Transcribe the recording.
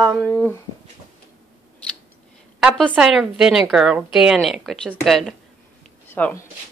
Apple cider vinegar, organic, which is good. So.